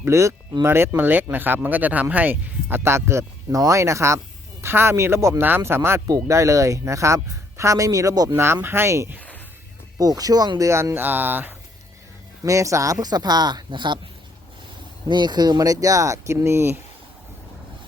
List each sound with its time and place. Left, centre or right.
0.0 s speech: right
8.6 s speech: right
10.0 s speech: right
10.6 s speech: right
12.5 s speech: right
15.0 s speech: right